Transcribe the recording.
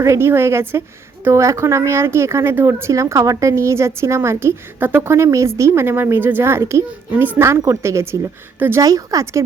Ready হয়ে গেছে। তো এখন আমি আর কি এখানে ধরছিলাম, খাবারটা নিয়ে যাচ্ছিলাম আর কি। ততক্ষণে মেজদি মানে আমার মেজো যা আর কি, উনি স্নান করতে গেছিলো। তো যাই হোক, আজকের।